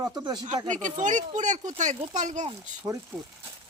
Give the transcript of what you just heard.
অত বেশি টাকা। আপনি কি ফরিদপুরের কোথায়? গোপালগঞ্জ? ফরিদপুর।